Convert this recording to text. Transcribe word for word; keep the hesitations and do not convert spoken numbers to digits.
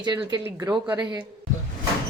Channel કેટલી grow કરે છે.